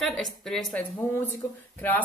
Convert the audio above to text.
Es tur ieslēdzu mūziku, krāsainu.